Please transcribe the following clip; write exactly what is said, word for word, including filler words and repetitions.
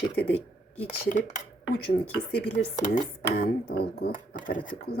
De geçirip ucunu kesebilirsiniz. Ben dolgu aparatı kullanıyorum.